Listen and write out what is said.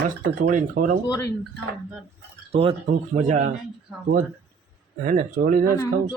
મસ્ત ચોળીને ખવડાવું. ચોરીને ખાવું તારે. તો જ ભૂખ મજા. ચોરીને જ ખાવું. તો જ હે ને, ચોળીને જ ખાવું.